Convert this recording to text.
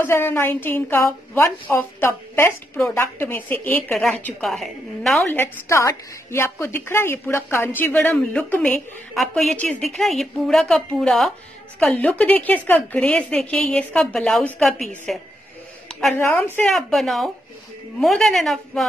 2019 का one of the best product में से एक रह चुका है। Now let's start. ये आपको दिख रहा है, ये पूरा कांजीवरम लुक में आपको ये चीज दिख रहा है। ये पूरा का पूरा इसका लुक देखिए, इसका ग्रेस देखिए, ये इसका ब्लाउज का पीस है। आराम से आप बनाओ, more than enough.